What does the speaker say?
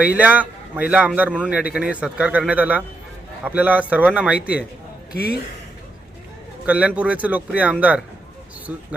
पहिल्या महिला आमदार म्हणून या ठिकाणी सत्कार करण्यात आला. आपल्याला सर्वांना माहिती आहे की कल्याण पूर्वेचे लोकप्रिय आमदार.